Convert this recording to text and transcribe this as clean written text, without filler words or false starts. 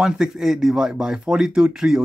168 divided by 42, 3.